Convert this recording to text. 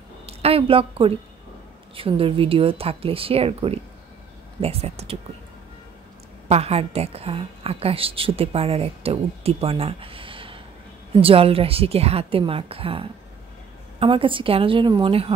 আমি ব্লগ করি, সুন্দর ভিডিও থাকলে শেয়ার করি, ব্যাস এতটুকুই। পাহাড় দেখা, আকাশ ছুঁতে পারার একটা উদ্দীপনা, জলরাশিকে হাতে মাখা, আমার কাছে কেন যেন মনে হয়।